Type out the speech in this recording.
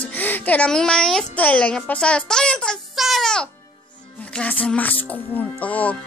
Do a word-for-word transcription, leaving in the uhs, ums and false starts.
Que era mi maestra el año pasado. ¡Estoy en tercero! Mi clase más cool. Oh.